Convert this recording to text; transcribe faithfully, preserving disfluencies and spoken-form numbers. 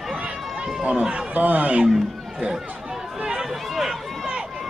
On a fine catch.